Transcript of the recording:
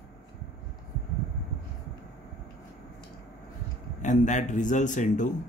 And that results into